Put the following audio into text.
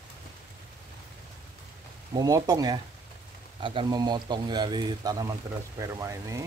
Memotong ya, akan memotong dari tanaman Tridosperma ini.